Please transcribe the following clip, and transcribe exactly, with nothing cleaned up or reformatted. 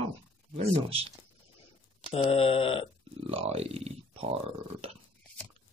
Oh, very nice. Uh, Liepard.